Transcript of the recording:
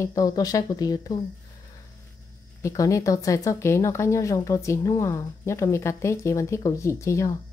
Tàu tôi sai của từ YouTube thì có nên tàu chạy cho cái nó có nhớ rong trâu chỉ nua nhớ rồi mình cả tết chỉ vẫn thích cầu gì chứ do.